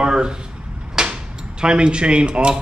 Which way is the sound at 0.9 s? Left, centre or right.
Centre.